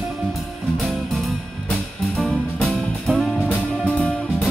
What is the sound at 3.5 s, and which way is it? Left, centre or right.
Music, centre.